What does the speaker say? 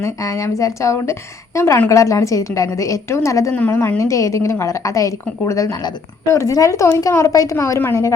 ഞാൻ വിചാരിച്ചതുകൊണ്ട് ഞാൻ ബ്രൗൺ കളറിലാണ് ചെയ്തിട്ടുണ്ടായിരുന്നത്. ഏറ്റവും നല്ലത് നമ്മൾ മണ്ണിന്റെ ഏതെങ്കിലും കളർ, അതായിരിക്കും കൂടുതൽ നല്ലത്. ഒറിജിനൽ തോന്നിക്കാൻ ഉറപ്പായിട്ടും ആ ഒരു മണ്ണിന്റെ.